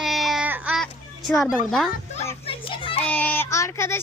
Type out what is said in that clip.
Çınar da burada. Arkadaş.